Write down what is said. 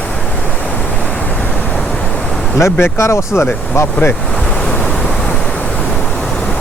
लय बेकार अवस्था झाले, बापरे.